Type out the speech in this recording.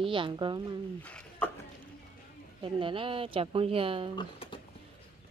Dạng có mà. Bên đó nó chả phong giờ.